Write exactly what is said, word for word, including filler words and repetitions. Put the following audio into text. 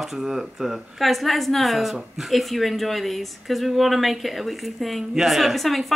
After the, the Guys, let us know if you enjoy these, because we want to make it a weekly thing. Yeah, yeah. It'll be something fun.